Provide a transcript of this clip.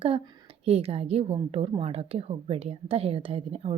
ಹೀಗಾಗಿ home tour ಮಾಡೋಕ್ಕೆ ಹೋಗಬೇಡಿ ಅಂತ ಹೇಳ್ತಾ ಇದ್ದೀನಿ. ಅವಳು.